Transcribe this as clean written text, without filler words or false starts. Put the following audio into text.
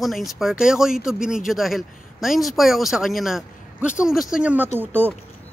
Na-inspire. Kaya ko ito binidyo dahil na-inspire ako sa kanya na gustong-gusto niya matuto.